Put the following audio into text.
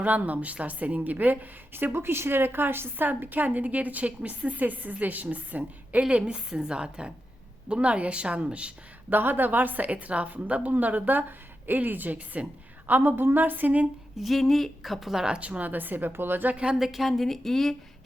Davranmamışlar senin gibi. İşte bu kişilere karşı sen bir kendini geri çekmişsin, sessizleşmişsin, elemişsin zaten. Bunlar yaşanmış. Daha da varsa etrafında bunları da eleyeceksin. Ama bunlar senin yeni kapılar açmana da sebep olacak. Hem de kendini iyi